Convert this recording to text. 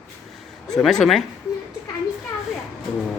สวยไหมสวยไหม มีรัชกาลที่9ด้วยอะ โอ้